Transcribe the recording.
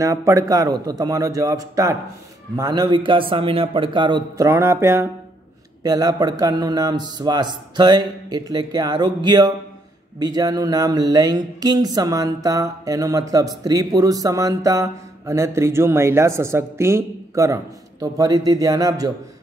પડકારો. તો તમારો જવાબ સ્ટાર્ટ. માનવ વિકાસ સામેના પડકારો ત્રણ આપ્યા. પહેલા પડકારનું નામ સ્વાસ્થ્ય એટલે કે આરોગ્ય, બીજાનું નામ લૈંગિક સમાનતા, એનો મતલબ સ્ત્રી પુરુષ સમાનતા, અને ત્રીજું મહિલા સશક્તિકરણ. તો ફરીથી ધ્યાન આપજો.